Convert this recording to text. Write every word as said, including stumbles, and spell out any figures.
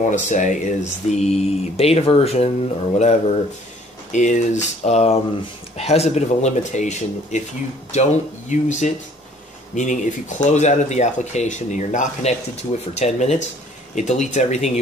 Want to say is the beta version or whatever is um, has a bit of a limitation. If you don't use it, meaning if you close out of the application and you're not connected to it for ten minutes, it deletes everything you